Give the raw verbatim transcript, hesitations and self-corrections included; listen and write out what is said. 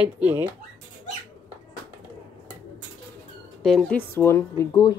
Here. Then this one we go.